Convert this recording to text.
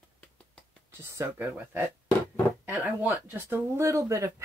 Just so good with it. And I want just a little bit of